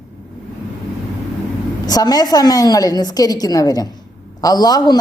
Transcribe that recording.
സമയാസമയങ്ങളിൽ നിസ്കരിക്കുന്നവരും അള്ളാഹു.